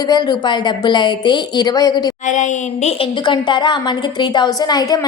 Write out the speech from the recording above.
3,000 రూపాయల డబ్బులు అయితే 21 మారాయండి. ఎందుకంటారా, మనకి 3000 అయితే.